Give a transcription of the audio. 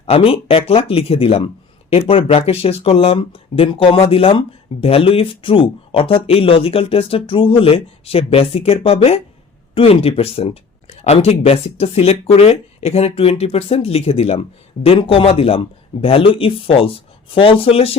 আমি 1 লাখ লিখে দিলাম। এরপরে ব্র্যাকেট শেষ করলাম, দেন কমা দিলাম, value if true, অর্থাৎ এই লজিক্যাল টেস্টটা ট্রু হলে সে বেসিকের পাবে 20%। আমি ঠিক বেসিকটা সিলেক্ট করে এখানে 20% লিখে দিলাম, দেন কমা দিলাম, value if false, false হলে সে